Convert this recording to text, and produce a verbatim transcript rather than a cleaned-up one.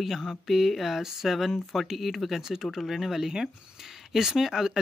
यहाँ पे seven forty eight vacancy total रहने वाली हैं। इसमें।